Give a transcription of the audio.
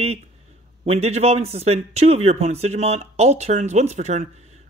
When Digivolving, suspend 2 of your opponent's Digimon, all turns, once per turn.